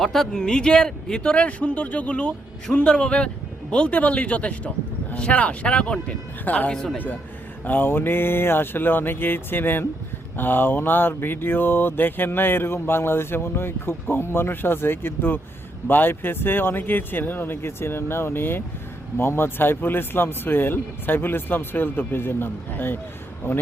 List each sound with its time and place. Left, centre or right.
0.0 s speech: centre; by 7.2 s left
7.6 s mantra: left